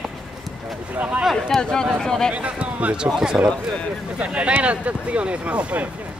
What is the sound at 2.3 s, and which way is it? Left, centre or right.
Speech, right.